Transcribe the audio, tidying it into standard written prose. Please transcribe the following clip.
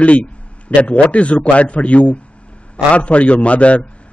That what is required for you or for your mother.